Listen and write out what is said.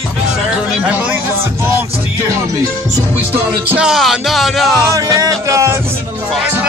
I believe this belongs to you. So we started. No, no, no. Oh, yeah, it does.